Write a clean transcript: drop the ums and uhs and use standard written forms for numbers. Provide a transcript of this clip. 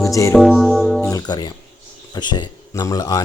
പങ്കുചേരും നിങ്ങൾക്കറിയാം. പക്ഷേ നമ്മൾ.